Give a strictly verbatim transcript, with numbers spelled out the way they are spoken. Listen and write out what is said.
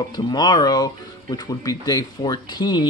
Tomorrow, which would be day fourteen.